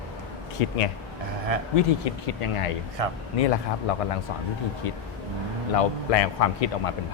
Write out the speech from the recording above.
คิดไง อ่าฮะ วิธีคิดคิดยังไง ครับ นี่แหละครับ เรากำลังสอนวิธีคิด เราแปลความคิดออกมาเป็น